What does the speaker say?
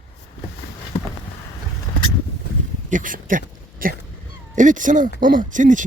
Gel kuzum gel gel. Evet sana mama senin için.